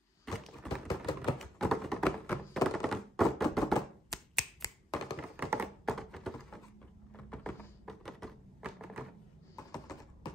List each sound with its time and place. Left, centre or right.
0.2 s a sound: centre
0.8 s typewriter: centre
1.4 s thunk: centre
4.9 s tap: centre
5.5 s thunk: centre